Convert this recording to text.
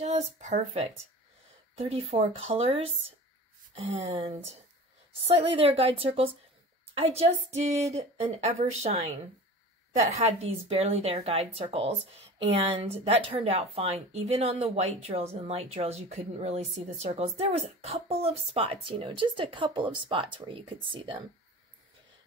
Just perfect. 34 colors and slightly there guide circles. I just did an Evershine that had these barely there guide circles, and that turned out fine. Even on the white drills and light drills, you couldn't really see the circles. There was a couple of spots, you know, just a couple of spots where you could see them.